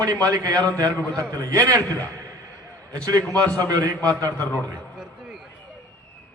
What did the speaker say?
ಮಾಲೀಕ ಯಾರು ಅಂತ ಯಾರಿಗೂ ಗೊತ್ತಾಗ್ತಿಲ್ಲ. ಏನ್ ಹೇಳ್ತೀರಾ? HD Kumaraswamy ಅವ್ರು ಹೇಗ್ ಮಾತನಾಡ್ತಾರೆ ನೋಡ್ರಿ.